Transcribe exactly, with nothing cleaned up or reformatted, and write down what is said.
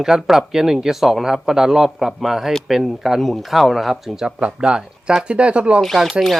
การปรับเกียร์หนึ่งเกียร์สองนะครับก็ดันรอบกลับมาให้เป็นการหมุนเข้านะครับ ถึงจะปรับได้ จากที่ได้ทดลองการใช้งาน